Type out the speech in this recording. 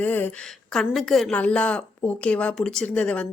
கண்ணுக்கு நல்லா ஓகேவா பிடிச்சிருந்ததை வந்து.